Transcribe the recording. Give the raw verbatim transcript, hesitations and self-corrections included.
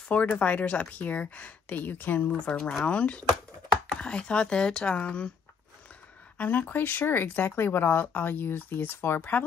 Four dividers up here that you can move around. I thought that, um, I'm not quite sure exactly what I'll, I'll use these for. Probably.